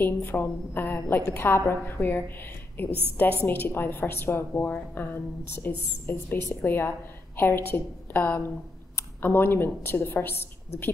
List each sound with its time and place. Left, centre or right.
0.0 s a woman's voice: left
2.9 s a woman's voice: right
3.4 s a woman's voice: left